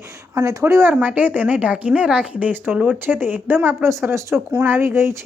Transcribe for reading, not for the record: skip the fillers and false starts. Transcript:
અને થોડીવાર માટે તેને ઢાંકીને રાખી દઈશ. તો લોટ છે તે એકદમ આપણો સરસ જો કૂણ આવી ગઈ છે.